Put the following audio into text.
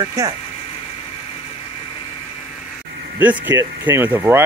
Cat. This kit came with a variety